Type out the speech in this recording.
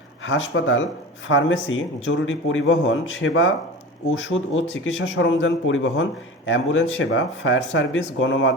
হাসপাতাল, ফার্মেসি, জরুরি পরিবহন সেবা, ওষুধ ও চিকিৎসা সরঞ্জাম পরিবহন, অ্যাম্বুলেন্স সেবা, ফায়ার সার্ভিস, গণমাধ্যম।